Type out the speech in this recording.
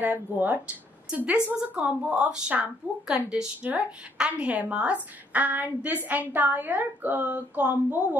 I've got. So this was a combo of shampoo, conditioner and hair mask, and this entire combo